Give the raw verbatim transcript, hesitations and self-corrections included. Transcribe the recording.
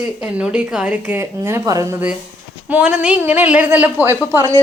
എന്നോട് ഈ കാര്യമൊക്കെ ഇങ്ങനെ പറയുന്നത്? മോനെ, നീ ഇങ്ങനെയല്ലായിരുന്നല്ലോ പോയപ്പോൾ പറഞ്ഞത്.